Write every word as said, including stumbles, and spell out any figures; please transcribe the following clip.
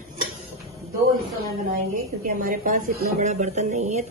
दो हिस्सों में बनाएंगे क्योंकि हमारे पास इतना बड़ा बर्तन नहीं है।